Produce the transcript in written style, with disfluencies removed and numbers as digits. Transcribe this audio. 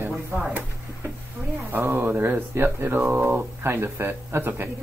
25. Oh, yeah. Oh, there is. Yep, it'll kind of fit. That's okay.